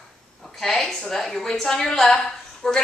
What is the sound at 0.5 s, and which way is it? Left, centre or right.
A woman's voice, centre.